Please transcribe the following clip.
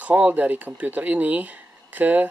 Call dari komputer ini ke